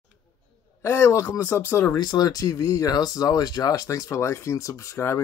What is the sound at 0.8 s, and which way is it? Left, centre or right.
Speech, left.